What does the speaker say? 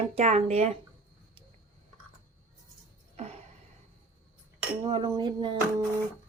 จางๆ เด้ แป้งนัวลงนิดนึง